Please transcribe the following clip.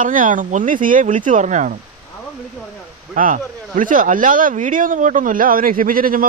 പറഞ്ഞ കാണും, ഒന്നി CI വിളിച്ചു പറഞ്ഞ കാണും. ആ വിളിച്ചു, അല്ലാതെ വീഡിയോ ഒന്നും പോയിട്ടൊന്നുമില്ല. അവനെ ക്ഷമിച്ചിട്ട് ചുമ്മാ.